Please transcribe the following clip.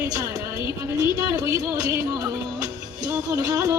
ছাড়াই পাগলিটার হইব যে মরণ। যখন ভালো।